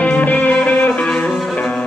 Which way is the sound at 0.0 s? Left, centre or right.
Left.